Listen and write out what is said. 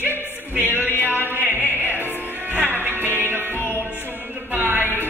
Millionaires, having made a fortune buying.